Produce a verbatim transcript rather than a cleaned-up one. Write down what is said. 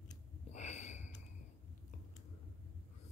(no speech)